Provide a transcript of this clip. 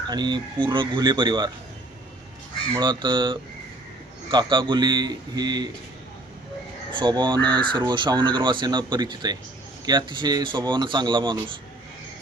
आणि पूर्ण घुले परिवार. मुळात काका घुले ही स्वभावानं सर्व शाहूनगरवासियांना परिचित आहे की अतिशय स्वभावानं चांगला माणूस.